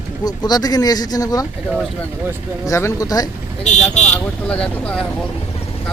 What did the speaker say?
কোথা থেকে নিয়ে এসেছেন এগুলো? এটা ওয়েস্ট বেঙ্গল। যাবেন কোথায়? এটা যেত আগরতলা যেত, এখন।